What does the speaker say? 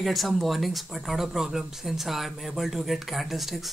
Get some warnings, but not a problem since I am able to get candlesticks.